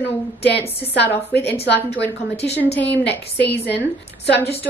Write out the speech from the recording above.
Dance to start off with until I can join a competition team next season. So I'm just